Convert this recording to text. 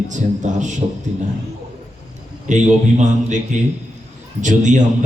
দিচ্ছেন তার শক্তি নাই। এই অভিমান রেখে যদি আমরা